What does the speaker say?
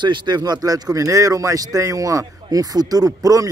Você esteve no Atlético Mineiro, mas tem um futuro promissor.